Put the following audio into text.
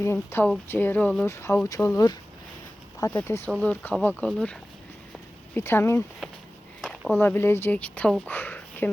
Tavuk ciğeri olur, havuç olur, patates olur, kabak olur. Vitamin olabilecek tavuk.